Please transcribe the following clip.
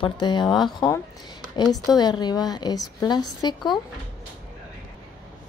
Parte de abajo. Esto de arriba es plástico.